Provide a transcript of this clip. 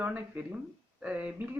Örnek vereyim. Bilgi